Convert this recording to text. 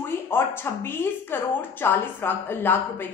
हुई और 26 करोड़ 40 लाख रुपए।